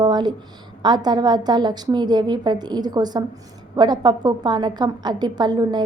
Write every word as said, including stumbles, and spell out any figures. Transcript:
ఆ తర్వాత లక్ష్మీదేవి ప్రతి ఇది కోసం వడపప్పు, పానకం, అరటిపళ్ళు.